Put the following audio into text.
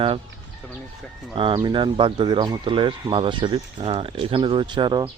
মিনান বাগদাদি রহমতুল্লাহের মাজার শরীফ। এখানে রয়েছে আরও।